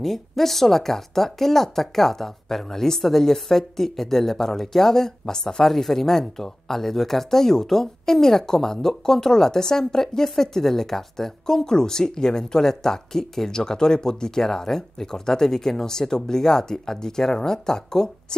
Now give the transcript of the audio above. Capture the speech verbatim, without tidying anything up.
Verso la carta che l'ha attaccata. Per una lista degli effetti e delle parole chiave basta far riferimento alle due carte aiuto e, mi raccomando, controllate sempre gli effetti delle carte. Conclusi gli eventuali attacchi che il giocatore può dichiarare, ricordatevi che non siete obbligati a dichiarare un attacco, si